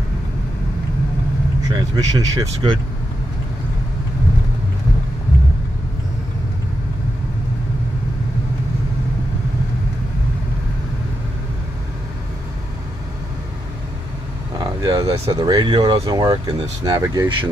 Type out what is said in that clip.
Transmission shifts good. Yeah, as I said, the radio doesn't work, and this navigation